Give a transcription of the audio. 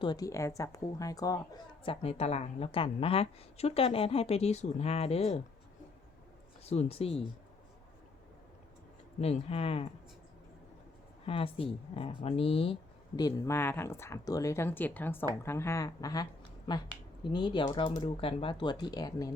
ตัวที่แอดจับคู่ให้ก็จับในตารางแล้วกันนะคะ ชุดการแอดให้ไปที่ 05 เด้อ 04 15 54วันนี้เด่นมาทั้ง 3 ตัวเลยทั้ง 7 ทั้ง 2 ทั้ง 5 นะคะ มาทีนี้เดี๋ยวเรามาดูกันว่าตัวที่แอดเน้น